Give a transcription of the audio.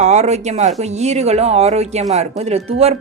ஆரோக்கியமாக இருக்கும், ஈறுகளும் ஆரோக்கியமாக இருக்கும். இதில் துவர்.